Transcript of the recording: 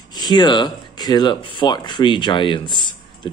Here, Caleb fought three giants. The